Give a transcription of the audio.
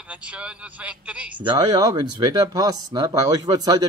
Wenn schönes Wetter ist. Ja, ja, wenn's Wetter passt, ne? Bei euch wird's halt